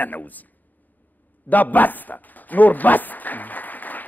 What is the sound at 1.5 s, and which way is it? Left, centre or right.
Speech, left.